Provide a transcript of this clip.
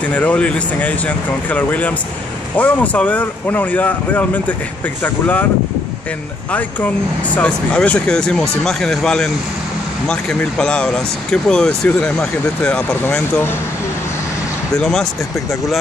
Tineroli, Listing Agent con Keller Williams. Hoy vamos a ver una unidad realmente espectacular en Icon South Beach. A veces que decimos imágenes valen más que mil palabras. ¿Qué puedo decir de la imagen de este apartamento? De lo más espectacular.